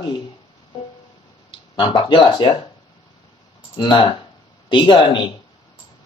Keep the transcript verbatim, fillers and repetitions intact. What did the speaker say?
Nampak jelas ya. Nah, tiga nih.